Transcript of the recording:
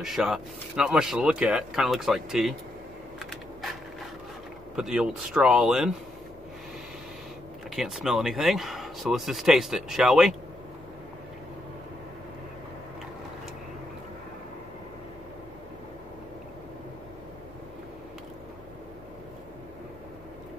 A shot. Not much to look at. Kind of looks like tea. Put the old straw in. I can't smell anything, so let's just taste it, shall we?